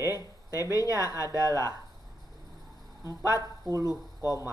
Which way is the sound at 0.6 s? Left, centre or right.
Left.